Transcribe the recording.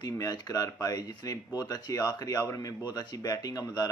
Match करार पाए, जिसने बहुत अच्छी आखिरी ओवर में बहुत अच्छी बैटिंग का मुजाहरा।